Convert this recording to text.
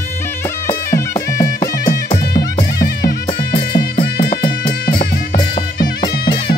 (no speech)